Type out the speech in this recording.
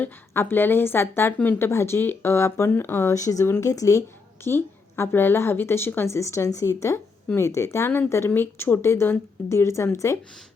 आपल्याला हे 7-8 मिनटं भाजी आपण शिजवून घेतली की आपल्याला हवी तशी कन्सिस्टन्सी इथं मिळते. त्यानंतर मी एक छोटे 2-1.5 चमचे.